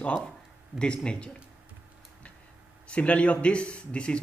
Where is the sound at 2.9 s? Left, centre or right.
Left.